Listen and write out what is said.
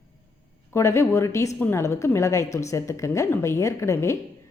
கூடவே 1 டீஸ்பூன் அளவுக்கு மிளகாய்த்தூள் சேர்த்துக்கோங்க. நம்ம ஏற்கனவே